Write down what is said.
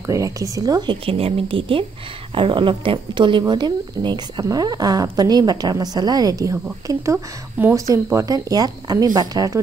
কৰি ৰাখিছিলোঁ, সেইখিনি আমি দি দিম আৰু অলপ টাইম উতলিব দিম। নেক্সট আমাৰ পনীৰ বাটাৰ মছলা ৰেডি হ'ব। কিন্তু মষ্ট ইম্পৰ্টেণ্ট, ইয়াত আমি বাটাৰটো।